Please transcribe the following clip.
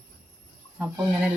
അപ്പോൾ ഇങ്ങനെ.